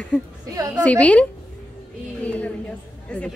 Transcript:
Civil y religiosa.